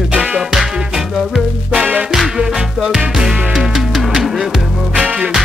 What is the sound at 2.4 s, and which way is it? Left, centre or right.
Music, centre.